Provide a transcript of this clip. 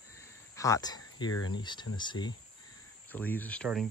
Hot here in East Tennessee. The leaves are starting